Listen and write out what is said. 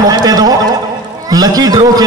ᱚᱠᱛᱮ ᱫᱚ ᱞᱟᱠᱤ ᱰᱨᱚ ᱠᱮ